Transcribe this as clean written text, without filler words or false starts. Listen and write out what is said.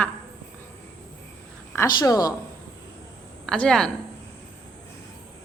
আসো আজান।